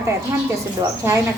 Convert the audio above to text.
แต่ท่านจะสะดวกใช้นะ